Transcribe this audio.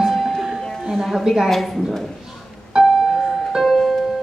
And I hope you guys enjoy.